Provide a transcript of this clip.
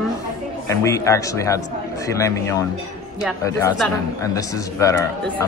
And we actually had filet mignon at Yachtsman, and this is better.